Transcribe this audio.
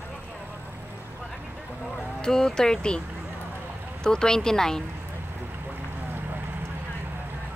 2:30. 2:29.